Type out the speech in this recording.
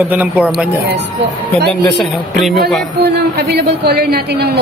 Ganda ng forma niya. Yes po. Bali, Gandang design, ha? Premium ang color po ng available color natin ng